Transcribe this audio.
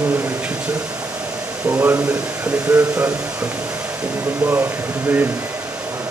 വീക്ഷിച്ച് ഭഗവാന്റെ അനുഗ്രഹത്താൽ കുടുംബ അഭിവൃദ്ധിയും.